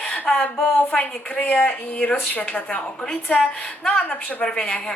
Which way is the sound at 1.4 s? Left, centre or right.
Left.